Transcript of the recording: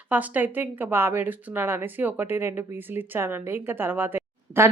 First అయితే ఇంకా బాబు ఏడుస్తున్నాడు అనేసి 1, 2 పీసులు ఇచ్చానండి. ఇంకా తర్వాత.